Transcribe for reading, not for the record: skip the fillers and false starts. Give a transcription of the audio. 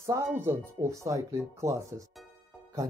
Thousands of cycling classes.